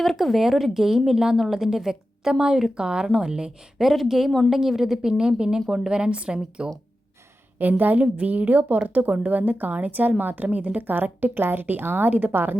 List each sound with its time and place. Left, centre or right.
0.0 s a woman's voice: centre
3.8 s a woman's voice: centre
7.6 s a woman's voice: right